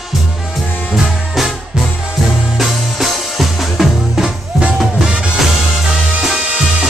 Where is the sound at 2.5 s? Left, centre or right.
Centre.